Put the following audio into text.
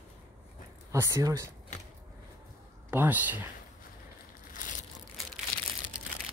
Asirus. Bon chien.